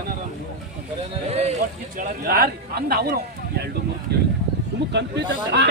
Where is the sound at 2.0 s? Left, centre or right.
Right.